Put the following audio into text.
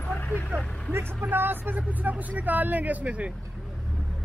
और मिक्स बना, इसमें से कुछ ना कुछ निकाल लेंगे इसमें से।